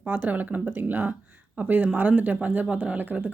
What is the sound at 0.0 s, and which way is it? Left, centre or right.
Speech, right.